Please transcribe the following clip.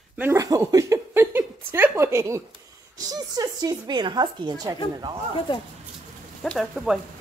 Monroe, what are you doing? She's being a husky and checking it all. Get there. Get there. Good boy.